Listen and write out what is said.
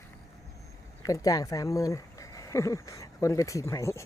เพิ่นจ้าง30,000 คนไปถิ่มให้